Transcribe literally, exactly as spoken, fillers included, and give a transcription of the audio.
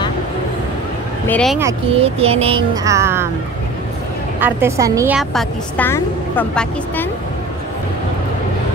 Miren, aquí tienen um, artesanía Pakistán, from Pakistan.